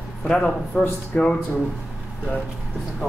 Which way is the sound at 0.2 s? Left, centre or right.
Centre.